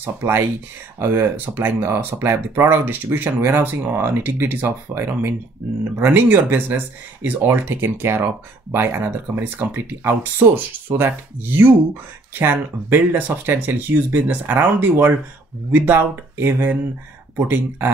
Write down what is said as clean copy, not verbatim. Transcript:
Supplying the supply of the product, distribution, warehousing, or nitty-gritties of running your business is all taken care of by another company. It's completely outsourced so that you can build a substantial huge business around the world without even putting